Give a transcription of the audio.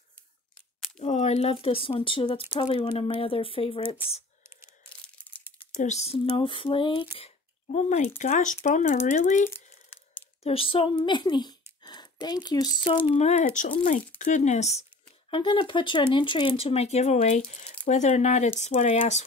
Oh, I love this one too. That's probably one of my other favorites. There's Snowflake. Oh my gosh, Bona, really? There's so many. Thank you so much. Oh my goodness. I'm going to put you an entry into my giveaway, whether or not it's what I asked.